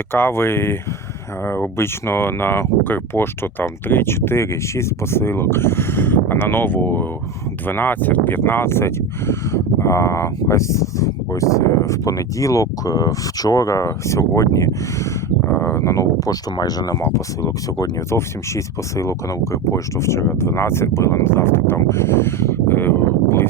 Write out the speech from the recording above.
Цікавий, обично на Укрпошту там 3, 4, 6 посилок, а на Нову 12, 15. А ось в понеділок, вчора, сьогодні на Нову пошту майже нема посилок. Сьогодні зовсім 6 посилок, а на Укрпошту вчора 12 було, на завтра там близько.